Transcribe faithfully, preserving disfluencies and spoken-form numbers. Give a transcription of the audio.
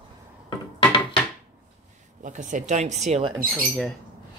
Like I said, don't seal it until you